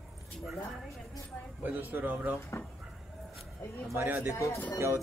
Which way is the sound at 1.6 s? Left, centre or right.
Right.